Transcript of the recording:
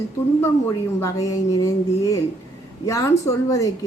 துன்பம் ஒழியும் வகையை நினைந்தியேல் யான் சொல்வதை.